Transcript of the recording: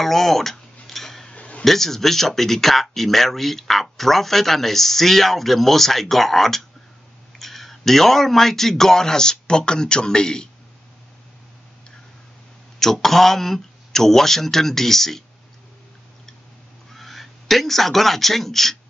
Lord. This is Bishop Idika Imeri, a prophet and a seer of the Most High God. The Almighty God has spoken to me to come to Washington, D.C. Things are going to change.